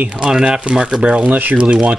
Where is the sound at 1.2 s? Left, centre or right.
Right.